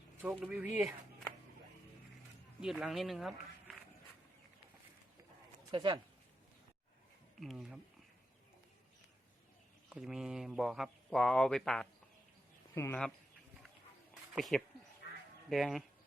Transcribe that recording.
โช้ค WP ยืดหลังนิดนึงครับ เส้น นี่ครับ ก็จะมีบ่อครับบ่อเอาไปปาด หุ้มนะครับ ตะเข็บ แดง